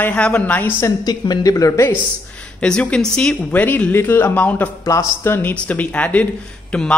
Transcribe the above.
I have a nice and thick mandibular base. As you can see, very little amount of plaster needs to be added to